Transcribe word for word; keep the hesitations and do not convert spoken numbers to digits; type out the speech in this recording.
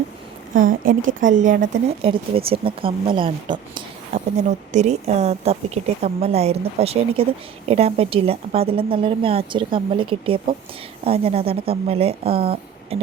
എനിക്ക് കല്യാണത്തിന് എടുത്തു വെച്ചിരുന്ന കമ്മലാണ് കേട്ടോ. അപ്പം ഞാൻ ഒത്തിരി തപ്പിക്കിട്ടിയ കമ്മലായിരുന്നു, പക്ഷേ എനിക്കത് ഇടാൻ പറ്റിയില്ല. അപ്പോൾ അതിൽ നല്ലൊരു മാച്ചൊരു കമ്മൽ കിട്ടിയപ്പോൾ ഞാനതാണ് കമ്മൽ. എന്റെ.